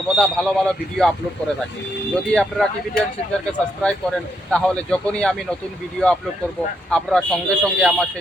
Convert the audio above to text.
সর্বদা ভালো ভালো ভিডিও আপলোড করে থাকি। যদি আপনারা টিভি 10 শিলচরকে সাবস্ক্রাইব করেন, তাহলে যখনই আমি নতুন ভিডিও আপলোড করব, আপনারা সঙ্গে সঙ্গে আমার সেই